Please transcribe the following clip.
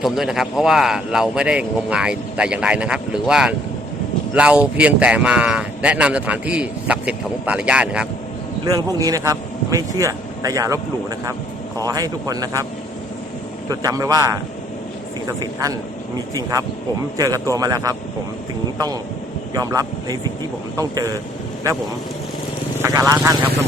ชมด้วยนะครับ เพราะว่าเราไม่ได้งมงายแต่อย่างใดนะครับ หรือว่า เราเพียงแต่มาแนะนำสถานที่ศักดิ์สิทธิ์ของตาละย่านะครับ เรื่องพวกนี้นะครับไม่เชื่อแต่อย่าลบหลู่นะครับ ขอให้ทุกคนนะครับ จดจำไว้ว่า สิ่งศักดิ์สิทธิ์ท่านมีจริงครับ ผมเจอกับตัวมาแล้วครับ ผมถึงต้องยอมรับในสิ่งที่ผมต้องเจอ และผม สักการะท่านครับเสมอ